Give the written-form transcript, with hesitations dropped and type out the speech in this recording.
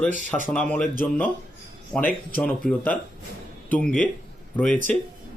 শাসনামলের জন্য অনেক জনপ্রিয়তার তুঙ্গে রয়েছে।